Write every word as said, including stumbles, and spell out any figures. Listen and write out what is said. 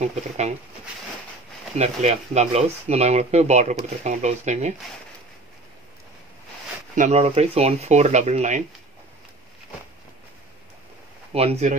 கொடுத்துருக்காங்க. இந்த இருக்கு இல்லையா, இதான் ப்ளவுஸ். இந்த மாதிரி உங்களுக்கு பார்டர் கொடுத்துருக்காங்க ப்ளவுஸ்லையுமே. நம்மளோட price one four double nine, one zero.